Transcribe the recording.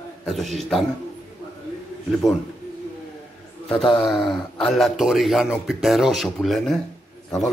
Δεν το συζητάμε. Λοιπόν, θα τα αλατοριγανοπιπερώσω που λένε. Θα βάλω.